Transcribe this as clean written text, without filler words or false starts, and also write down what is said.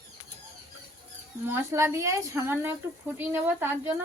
মশলা দিয়ে সামান্য একটু ফুটিয়ে নেব, তার জন্য।